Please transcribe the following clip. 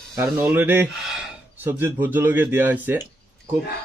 কাৰণ already চব্জিত vote জলকীয়া দিয়া হৈছে। খুব।